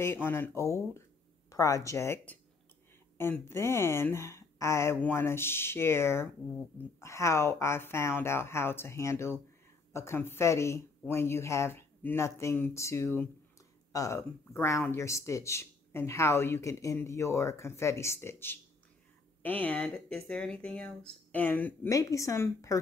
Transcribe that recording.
On an old project, and then I want to share how I found out how to handle a confetti when you have nothing to ground your stitch and how you can end your confetti stitch. And is there anything else? And maybe some